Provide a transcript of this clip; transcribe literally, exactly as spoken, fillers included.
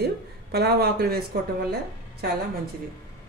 పలావ్ ఆకులు వేసుకోవటం వల్ల చాలా మంచిది.